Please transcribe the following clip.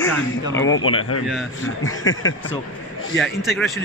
Time, I want one at home. Yeah. So, yeah, integration.